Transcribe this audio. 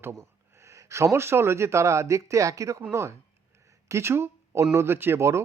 সমস্যা হলো যে তারা দেখতে একই রকম নয়, কিছু অন্যদের চেয়ে বড়।